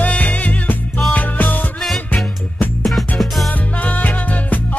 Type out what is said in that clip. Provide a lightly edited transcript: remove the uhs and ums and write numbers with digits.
Days are lonely, my nights.